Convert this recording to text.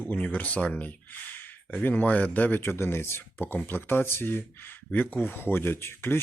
Універсальний. Він має 9 одиниць по комплектації, в яку входять.